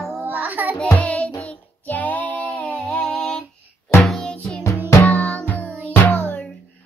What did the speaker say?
Allah dedikçe içim yanıyor.